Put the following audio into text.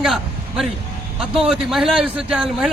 మరి పద్మావతి మహిళా విశ్వవిద్యాలయం మహిళా.